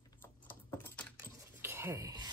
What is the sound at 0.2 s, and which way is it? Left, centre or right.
Typing, centre.